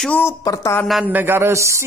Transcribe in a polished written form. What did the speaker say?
Isu pertahanan negara.